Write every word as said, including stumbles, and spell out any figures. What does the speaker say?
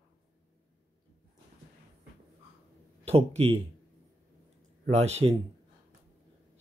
토끼, 라신.